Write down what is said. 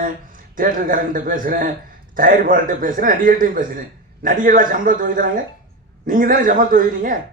தேட்டருக்காரங்கிட்ட பேசுகிறேன், தயாரிப்பாளர்கிட்ட பேசுகிறேன், நடிகர்கிட்டையும் பேசுகிறேன். நடிகர்களாக சம்பளத்தை வைக்கிறாங்க, நீங்கள் தானே சம்பளத்தை வைக்கிறீங்க.